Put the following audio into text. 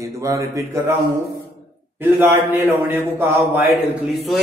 दोबारा रिपीट कर रहा हूं, हिलगार्ड ने लवणीय को कहा white alkali soil.